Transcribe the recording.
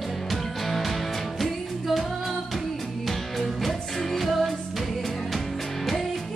King of people, gets your.